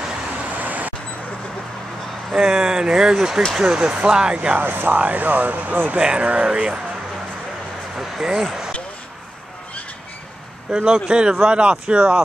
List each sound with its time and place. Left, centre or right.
0.5 s vehicle: right
2.6 s speech: centre
4.6 s speech: right
5.9 s speech: centre
8.0 s speech: centre
10.7 s speech: centre